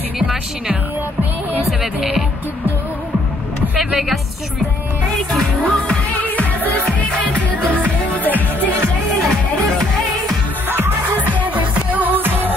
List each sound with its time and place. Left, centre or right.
1.7 s speech: centre
3.7 s music: centre
5.3 s music: centre
6.1 s music: left
8.1 s music: left
10.7 s music: right
11.3 s music: right